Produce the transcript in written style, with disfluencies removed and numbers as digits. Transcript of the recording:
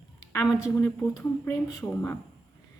আমার জীবনের প্রথম প্রেম সৌমাভ।